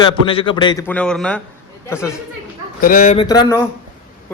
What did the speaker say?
पुण्याचे कपडे इथे पुण्यावरनं. तसंच तर मित्रांनो.